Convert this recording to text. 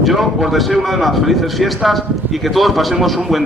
Yo os deseo una de más felices fiestas y que todos pasemos un buen